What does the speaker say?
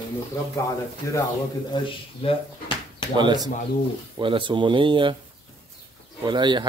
متربى على الترع واكل قش، لا دي ولا علف معلوف ولا سمونية ولا أي حاجة.